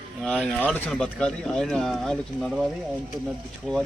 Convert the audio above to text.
ఆయన ఆలోచన బతకాలి, ఆయన ఆలోచన నడవాలి, ఆయనతో నడిపించుకోవాలి.